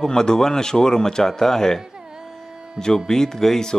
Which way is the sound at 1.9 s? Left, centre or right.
Centre.